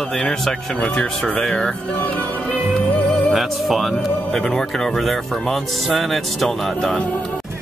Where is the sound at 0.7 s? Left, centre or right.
Left.